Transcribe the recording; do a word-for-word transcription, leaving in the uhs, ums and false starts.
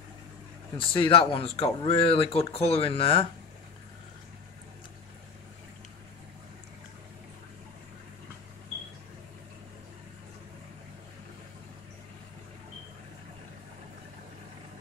You can see that one's got really good colour in there.